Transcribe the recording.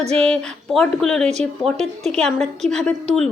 যে পটগুলো রয়েছে, পটের থেকে আমরা কিভাবে তুলব।